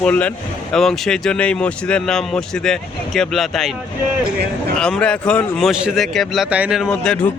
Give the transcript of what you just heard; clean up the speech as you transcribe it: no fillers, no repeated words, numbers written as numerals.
পড়লেন এবং সেই জন্য এই মসজিদের নাম মসজিদে কেবলাতাইন। আমরা এখন মসজিদে কেবলাতাইনের মধ্যে।